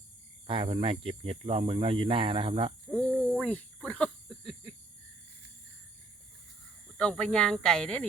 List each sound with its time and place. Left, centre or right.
0.4 s speech: right
2.9 s a sound: centre
6.9 s speech: centre